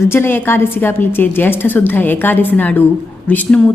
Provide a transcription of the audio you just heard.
నిర్జల ఏకాదశిగా పిలిచే జ్యేష్ఠశుద్ధ ఏకాదశి నాడు విష్ణుమూర్తి.